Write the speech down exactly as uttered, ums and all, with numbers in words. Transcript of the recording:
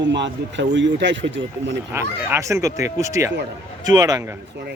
মা দুধ খায়, ওই ওটাই সহ্য করতে মানে ভালো লাগে। আসছেন কোথেকে? কুষ্টিয়া? চুয়াডাঙ্গা। চুয়াডাঙ্গা। চুয়াডাঙ্গা।